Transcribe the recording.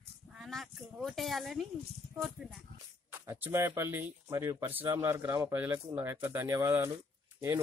నాకు ఓటేయాలని కోరుతున్నాను. అచ్చిమాయపల్లి మరియు పరశురామనగర్ గ్రామ ప్రజలకు నా యొక్క ధన్యవాదాలు. నేను.